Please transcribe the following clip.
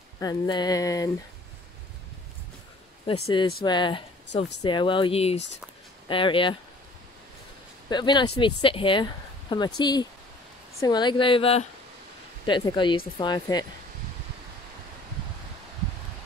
And then this is where it's obviously a well-used area. But it'll be nice for me to sit here, have my tea, swing my legs over. Don't think I'll use the fire pit.